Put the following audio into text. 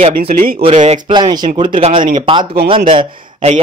அப்படின்னு சொல்லி ஒரு எக்ஸ்பிளனேஷன் கொடுத்துருக்காங்க. அதை நீங்க பாத்துக்கோங்க. அந்த